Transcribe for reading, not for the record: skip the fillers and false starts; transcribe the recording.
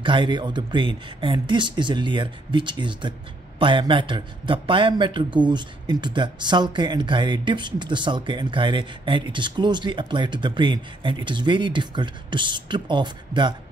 Gyri of the brain, and this is a layer which is the pia mater. The pia mater goes into the sulci and gyri, dips into the sulci and gyri, and it is closely applied to the brain, and it is very difficult to strip off the